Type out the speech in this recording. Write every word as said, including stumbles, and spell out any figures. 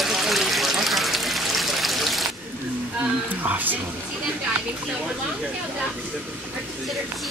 Awesome. See them diving. So the long-tailed ducks are considered.